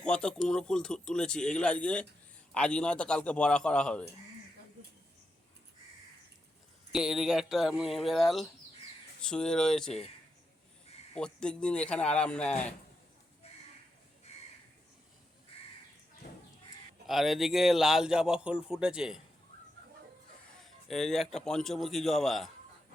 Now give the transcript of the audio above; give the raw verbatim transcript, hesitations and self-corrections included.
কত কুমড়ো ফুল তুলেছি, এগুলো আজকে আজকে নয়তো কালকে বড়া করা হবে। এদিকে একটা মেয়ে বেড়াল শুয়ে রয়েছে, প্রত্যেক দিন এখানে আরাম নেয়। আর এদিকে লাল জবা ফুল ফুটেছে, এই যে একটা পঞ্চমুখী জবা।